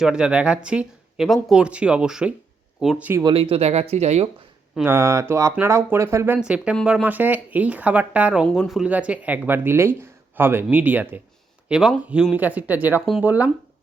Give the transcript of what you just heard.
পরিচর্যা দেখাচ্ছি এবং করছি, অবশ্যই করছি বলেই তো দেখাচ্ছি। যাই হোক, তো আপনারাও করে ফেলবেন। সেপ্টেম্বর মাসে এই খাবারটা রঙ্গন ফুল গাছে একবার দিলেই হবে মিডিয়াতে। এবং হিউমিক অ্যাসিডটা যেরকম বললাম।